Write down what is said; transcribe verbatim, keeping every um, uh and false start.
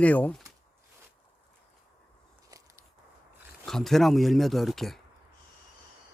네요. 감태나무 열매도 이렇게.